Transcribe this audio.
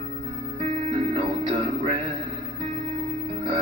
And a note that read.